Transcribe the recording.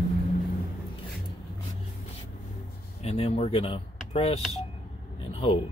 And then we're going to press and hold.